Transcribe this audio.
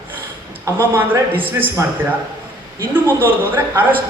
ಅಮ್ಮಮ್ಮ ಅಂದರೆ ಡಿಸ್ಮಿಸ್ ಮಾಡ್ತೀರಾ, ಇನ್ನು ಮುಂದುವರೆದು ಅಂದರೆ ಅರೆಸ್ಟ್.